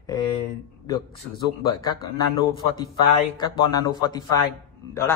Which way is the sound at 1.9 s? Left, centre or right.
Centre.